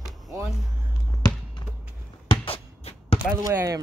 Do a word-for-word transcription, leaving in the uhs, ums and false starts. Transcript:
One. By the way, I am.